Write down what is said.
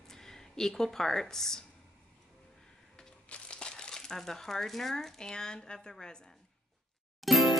Equal parts of the hardener and of the resin.